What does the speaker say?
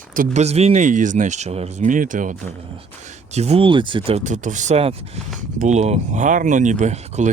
Тут без війни її знищили, розумієте? От, ті вулиці, то все було гарно, ніби коли.